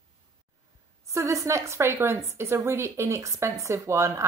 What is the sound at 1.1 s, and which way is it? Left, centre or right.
A woman's voice, right.